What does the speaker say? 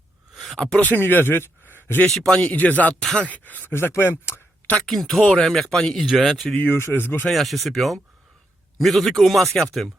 A proszę mi wierzyć, że jeśli pani idzie za tak, że tak powiem, takim torem, jak pani idzie, czyli już zgłoszenia się sypią, mnie to tylko umacnia w tym.